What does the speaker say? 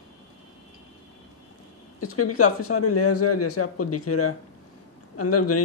इसके भी काफ़ी सारे लेयर्स है, जैसे आपको दिख ही रहा है। अंदर ग्रीन।